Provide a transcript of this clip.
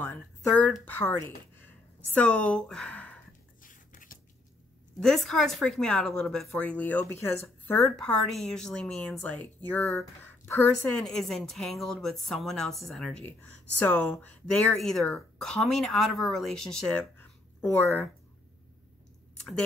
Third party. So this card's freaked me out a little bit for you, Leo, because third party usually means like your person is entangled with someone else's energy. So they are either coming out of a relationship or they